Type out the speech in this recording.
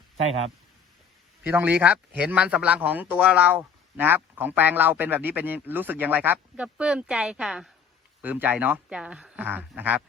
ใช่ครับ พี่ทองลีครับ เห็นมันสำปะหลังของตัวเรานะครับ ของแปลงเราเป็นแบบนี้เป็นรู้สึกอย่างไรครับ ก็ปลื้มใจค่ะ ปลื้มใจเนาะ จ้ะ นะครับ